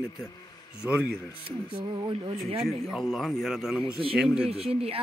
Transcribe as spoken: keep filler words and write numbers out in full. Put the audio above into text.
Cennete zor girersiniz. Öyle, öyle Çünkü yani. Allah'ın yaradanımızın emridir. Şimdi, şimdi.